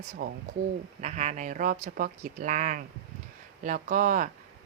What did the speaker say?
2 คู่นะคะ ในรอบเฉพาะกิจล่าง แล้วก็